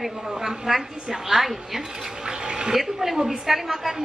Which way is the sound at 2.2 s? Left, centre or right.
Right.